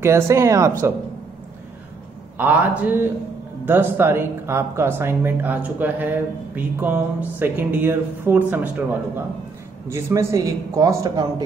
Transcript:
कैसे हैं आप सब? आज 10 तारीख आपका असाइनमेंट आ चुका है BCom second year fourth semester वालों का, जिसमें से एक कॉस्ट अकाउंटिंग।